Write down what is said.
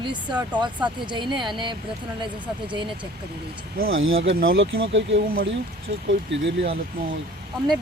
Police torch સાથે જઈને અને બ્રેથેલાઇઝર સાથે જઈને ચેક કરી રહી છે. અહીંયા આગળ નવલખીમાં કંઈક એવું મળ્યું છે, કોઈ પીધેલી હાલતમાં હોય? અમને.